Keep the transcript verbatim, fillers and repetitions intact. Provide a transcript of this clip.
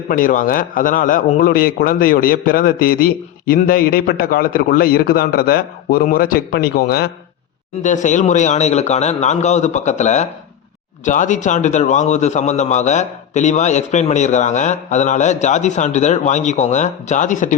பண்ணிடுவாங்க. அதனால் உங்களுடைய குழந்தையுடைய பிறந்த தேதி இந்த இடைப்பட்ட காலத்திற்குள்ளே இருக்குதான்றதை ஒரு முறை செக் பண்ணிக்கோங்க. இந்த செயல்முறை ஆணைகளுக்கான நான்காவது பக்கத்தில் ஜாதி சான்றிதழ் வாங்குவது சம்பந்தமாக தெளிவாக எக்ஸ்பிளைன் பண்ணியிருக்கிறாங்க. அதனால் ஜாதி சான்றிதழ் வாங்கிக்கோங்க. ஜாதி சர்டிஃபிகேட்.